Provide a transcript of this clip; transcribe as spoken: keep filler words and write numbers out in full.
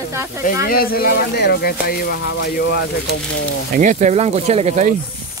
En ese lavandero que está ahí bajaba yo hace como... En este blanco chele que está ahí.